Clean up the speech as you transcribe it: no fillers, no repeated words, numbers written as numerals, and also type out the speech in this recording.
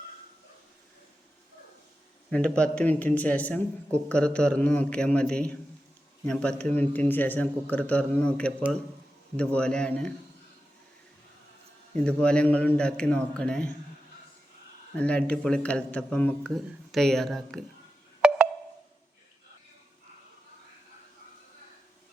എന്നിട്ട് 10 മിനിറ്റിന് ശേഷം കുക്കർ തുറന്ന് നോക്കിയാൽ മതി. ഞാൻ 10 മിനിറ്റിന് ശേഷം കുക്കർ തുറന്ന് നോക്കിയപ്പോൾ ഇതുപോലെയാണ്. ഇതുപോലെ നിങ്ങൾ ഉണ്ടാക്കി നോക്കണേ. നല്ല അടിപൊളി കലത്തപ്പം നമുക്ക് തയ്യാറാക്കി.